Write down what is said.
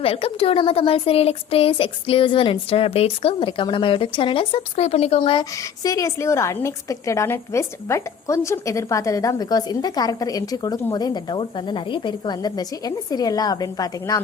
Welcome to நம்ம Tamil serial express. Exclusive and instant அப்டேட்ஸ்க்கு மறக்காம நம்ம யூடியூப் சேனலை சப்ஸ்கிரைப் பண்ணிக்கோங்க. சீரியஸ்லி ஒரு அன்எக்ஸ்பெக்டடான ட்விஸ்ட், பட் கொஞ்சம் எதிர்பார்த்தது தான். Because இந்த கேரக்டர் என்ட்ரி கொடுக்கும்போதே இந்த டவுட் வந்து நிறைய பேருக்கு வந்திருந்துச்சு. என்ன சீரியல்லா அப்படின்னு பார்த்தீங்கன்னா,